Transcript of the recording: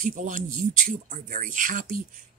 People on YouTube are very happy.